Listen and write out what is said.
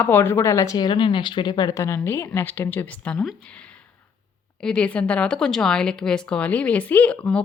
ఆ పౌడర్ కూడా ఎలా చేయాలో నేను నెక్స్ట్ వీడియో పెడతానండి. నెక్స్ట్ టైం చూపిస్తాను. ఇది వేసిన తర్వాత కొంచెం ఆయిల్ ఎక్కువ వేసుకోవాలి. వేసి మూత.